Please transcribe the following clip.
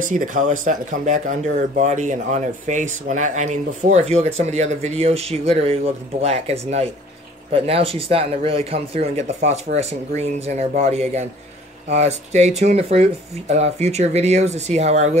See the color starting to come back under her body and on her face. I mean, before, if you look at some of the other videos, she literally looked black as night. But now she's starting to really come through and get the phosphorescent greens in her body again. Stay tuned for future videos to see how our